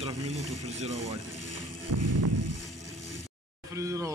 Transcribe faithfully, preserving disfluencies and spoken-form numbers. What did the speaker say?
В минуту фрезеровать. Фрезеровал.